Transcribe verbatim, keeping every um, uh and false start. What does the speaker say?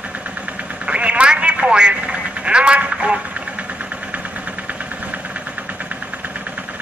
Внимание, поезд на Москву.